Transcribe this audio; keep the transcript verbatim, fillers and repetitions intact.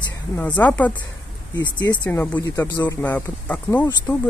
На запад, естественно, будет обзорное окно, чтобы